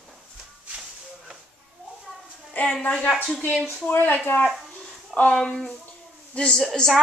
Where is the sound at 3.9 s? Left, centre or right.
Left.